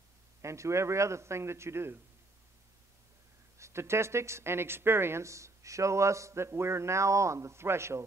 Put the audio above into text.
And to every other thing that you do. Statistics and experience show us that we're now on the threshold.